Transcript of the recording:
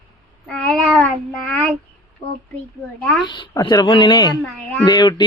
മഴ വന്നാൽ പൊപ്പിക്കൂട. അച്ഛടെ പൊന്നിനെ ദേവുട്ടി.